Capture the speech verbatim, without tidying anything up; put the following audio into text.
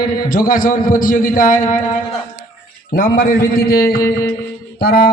যোগাসন প্রতিযোগিতায় নাম্বারের ভিত্তিতে তারা।